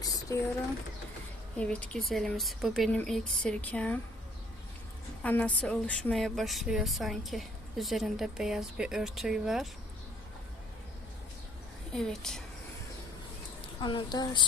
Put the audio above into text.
İstiyorum. Evet güzelimiz, bu benim ilk sirkem. Anası oluşmaya başlıyor sanki. Üzerinde beyaz bir örtü var. Evet. Onu da.